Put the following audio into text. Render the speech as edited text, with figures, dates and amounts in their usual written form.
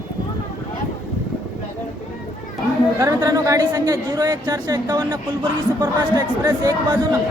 तर मित्रांनो, गाडी संख्या 01451 कलबुर्गी सुपरफास्ट एक्सप्रेस 1 वाजून.